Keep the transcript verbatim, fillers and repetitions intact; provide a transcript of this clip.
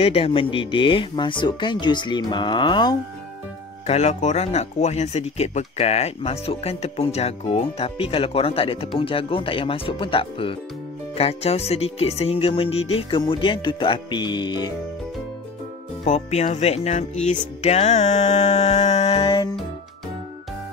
Dah mendidih, masukkan jus limau. Kalau korang nak kuah yang sedikit pekat, masukkan tepung jagung. Tapi kalau korang tak ada tepung jagung, tak payah masuk pun tak apa. Kacau sedikit sehingga mendidih, kemudian tutup api. Popiah Vietnam is done.